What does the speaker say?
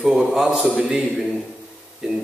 Also believe in